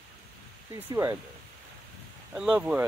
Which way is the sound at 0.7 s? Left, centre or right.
Centre.